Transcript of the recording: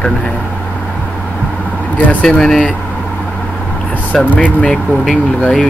है। जैसे मैंने सबमिट में कोडिंग लगाई।